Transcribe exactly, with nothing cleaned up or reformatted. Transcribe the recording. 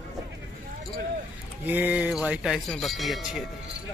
ये white ice में बकरी अच्छी है।